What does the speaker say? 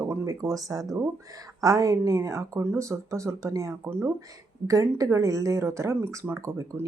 ತೊಗೊಳ್ಬೇಕು ಹೊಸದು. ಆ ಎಣ್ಣೆ ಹಾಕ್ಕೊಂಡು ಸ್ವಲ್ಪ ಸ್ವಲ್ಪನೇ ಹಾಕ್ಕೊಂಡು ಗಂಟುಗಳು ಇಲ್ಲದೆ ಇರೋ ಥರ ಮಿಕ್ಸ್ ಮಾಡ್ಕೋಬೇಕು.